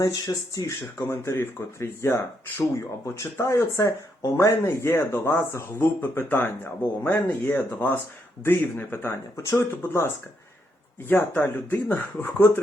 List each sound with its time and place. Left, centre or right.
0.0 s speech: left
0.9 s speech: left
11.1 s speech: left